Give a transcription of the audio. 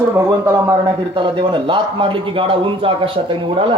भगवंताला मारण्याकरिता देवानं लात मारली की गाडा उंच आकाशात त्यांनी उडाला.